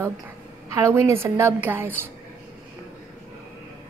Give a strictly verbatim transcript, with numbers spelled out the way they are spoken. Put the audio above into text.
Halloween is a nub, guys.